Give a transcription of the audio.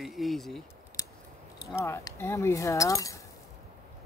Easy. All right, and we have